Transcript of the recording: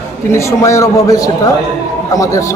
তিনি সময়ের অভাবে সেটা আমাদের।